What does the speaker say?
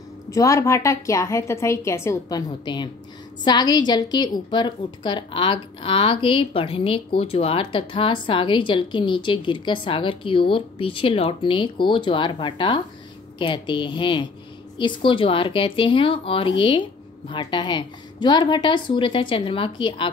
ज्वार भाटा क्या है तथा ये कैसे उत्पन्न होते हैं? सागरी जल के ऊपर उठकर आगे बढ़ने को ज्वार तथा सागरी जल के नीचे गिरकर सागर की ओर पीछे लौटने को ज्वार भाटा कहते हैं। इसको ज्वार कहते हैं और ये भाटा है। ज्वार भाटा सूर्य तथा चंद्रमा की।